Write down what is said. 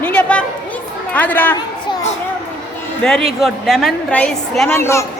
நீங்கப்பா Aadhira? Very good. Lemon rice, lemon.